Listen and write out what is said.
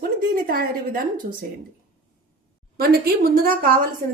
దీని తయారీ విధానం చూసేయండి. మనకి ముందుగా కావలసిన